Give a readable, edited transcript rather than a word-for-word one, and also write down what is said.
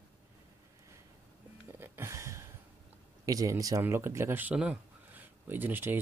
এই যে নিচে আনলকেড লেখা আসছে না, ওই জিনিসটা।